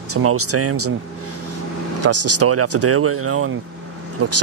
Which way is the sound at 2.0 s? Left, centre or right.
Right.